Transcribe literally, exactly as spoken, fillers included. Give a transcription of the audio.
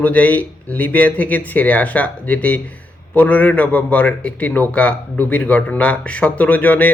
অনুযায়ী লিবিয়া থেকে ছেড়ে আসা যেটি পনেরোই নভেম্বরের একটি নৌকা ডুবির ঘটনা, সতেরো জনের।